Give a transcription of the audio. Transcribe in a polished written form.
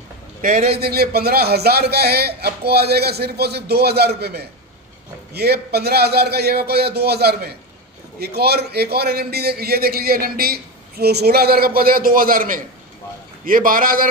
Terrace देख लीजिए, 15,000 का है, आपको आ जाएगा सिर्फ और सिर्फ 2,000 रुपये में। ये 15,000 का, ये आपको 2,000 में। एक और NMD ये देख लीजिए, NMD 16,000 का आपको आ जाएगा 2,000 में। ये 12,000।